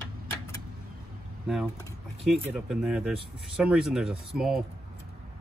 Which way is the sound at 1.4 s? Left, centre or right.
Centre.